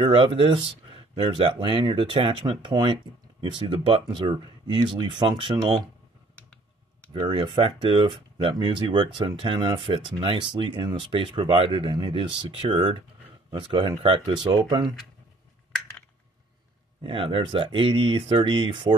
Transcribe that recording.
Of this, there's that lanyard attachment point. You see the buttons are easily functional, very effective. That MusiWorks antenna fits nicely in the space provided, and it is secured. Let's go ahead and crack this open. Yeah, there's that 80, 30,